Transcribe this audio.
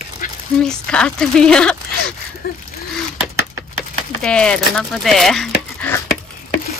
Miss ka·atmia. De, donapo de.